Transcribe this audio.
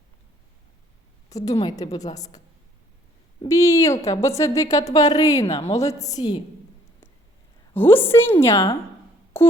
Подумайте, будь ласка. Білка, бо це дика тварина, молодці. Гусеня.